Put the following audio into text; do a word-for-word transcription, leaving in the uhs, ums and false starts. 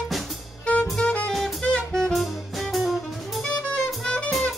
(no speech)